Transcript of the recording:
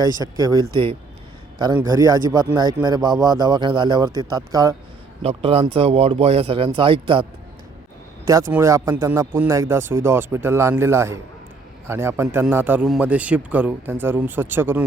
काही शक्य होईल ते, कारण घरी अजिबात न ऐकणारे बाबा दवाखान्यात आल्यावर ते तात्काळ डॉक्टरांचं, वॉर्डबॉय या सगळ्यांचं ऐकतात. त्याचमुळे आपण त्यांना पुन्हा एकदा सुविधा हॉस्पिटलला आणलेलं आहे आणि आपण त्यांना आता रूममध्ये शिफ्ट करू, त्यांचा रूम स्वच्छ करून.